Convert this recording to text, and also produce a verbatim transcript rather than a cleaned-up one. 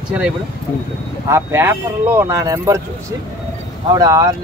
ఇచ్చారా ఇప్పుడు ఆ పేపర్లో నా నెంబర్ చూసి ఆవిడ ఆరు.